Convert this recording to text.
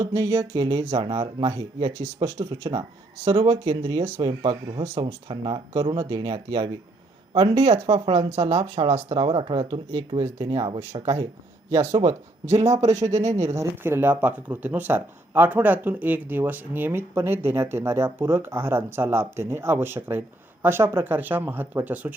अनुज्ञेय केले जाणार नाही, याची स्पष्ट सूचना सर्व केंद्रीय स्वयंपाकगृह संस्थांना करून देण्यात यावी. अंडी अथवा फळांचा लाभ शाळा स्तरावर आठवड्यातून एक वेळेस देणे आवश्यक आहे. यासोबत जिल्हा परिषदेने निर्धारित केलेल्या पाककृतीनुसार आठवड्यातून एक दिवस नियमितपणे देण्यात येणाऱ्या पूरक आहारांचा लाभ देणे आवश्यक राहील. अशा प्रकारच्या महत्त्वाच्या सूचना.